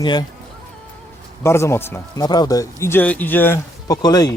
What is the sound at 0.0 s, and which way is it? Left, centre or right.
Speech, centre.